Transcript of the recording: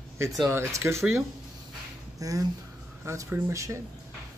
It's good for you, and that's pretty much it.